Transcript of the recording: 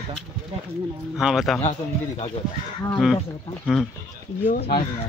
हाँ बता। यहाँ से उंगली दिखा के बता। हाँ, इधर से बता। यो।